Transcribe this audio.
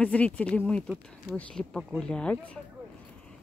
Зрители, мы тут вышли погулять.